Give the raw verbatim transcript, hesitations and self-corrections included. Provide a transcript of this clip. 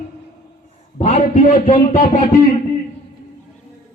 ভারতীয় জনতা পার্টি।